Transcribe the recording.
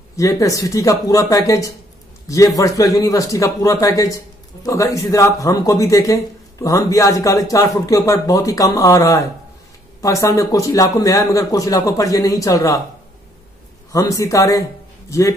ये फिर सिटी का पूरा पैकेज, ये वर्चुअल यूनिवर्सिटी का पूरा पैकेज। तो अगर इसी तरह आप हम को भी देखें तो हम भी आजकल 4 फुट के ऊपर बहुत ही कम आ रहा है। पाकिस्तान में कुछ इलाकों में है मगर कुछ इलाकों पर यह नहीं चल रहा। हम सितारे, ये।